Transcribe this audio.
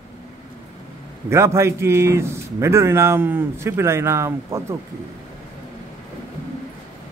Graphites, Medorrhinum, Syphilinum, কত কি।